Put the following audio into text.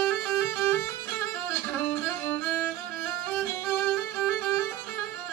(no speech)